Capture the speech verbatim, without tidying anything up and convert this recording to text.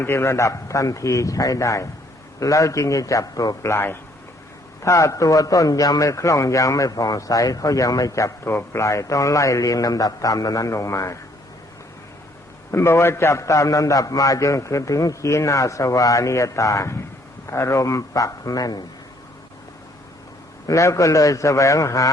เต็มระดับทันทีใช้ได้ แล้วจึงจะจับตัวปลาย ถ้าตัวต้นยังไม่คล่องยังไม่ผ่องใสเขายังไม่จับตัวปลายต้องไล่เรียงลำดับตามนั้นลงมา มันบอกว่าจับตามลำดับมาจนถึงขีณาสวานิยตา อารมณ์ปักแน่น แล้วก็เลยแสวงหา